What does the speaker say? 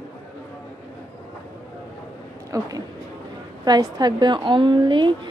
ওকে, price থাকবে only